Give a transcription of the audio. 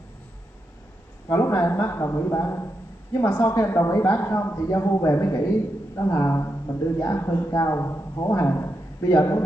Và lúc này anh Mark đồng ý bán. Nhưng mà sau khi anh đồng ý bán xong thì Yahoo về mới nghĩ đó là mình đưa giá hơi cao, hố hàng. Bây giờ muốn.